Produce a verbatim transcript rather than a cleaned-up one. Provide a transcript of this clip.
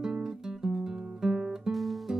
(no speech)